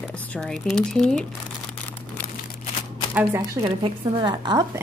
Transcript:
Striping tape. I was actually going to pick some of that up.